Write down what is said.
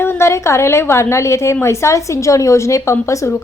पाटबंधारे कार्यालय वारणाली येथे म्हैसाळ सिंचन योजने पंप सुरू.